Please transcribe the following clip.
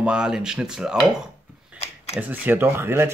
Normalen Schnitzel auch. Es ist ja doch relativ